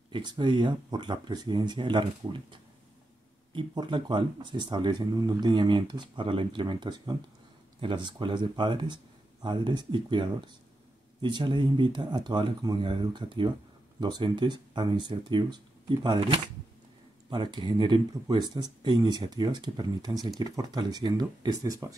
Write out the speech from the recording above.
Expedida por la Presidencia de la República y por la cual se establecen unos lineamientos para la implementación de las escuelas de padres, madres y cuidadores. Dicha ley invita a toda la comunidad educativa, docentes, administrativos y padres, para que generen propuestas e iniciativas que permitan seguir fortaleciendo este espacio.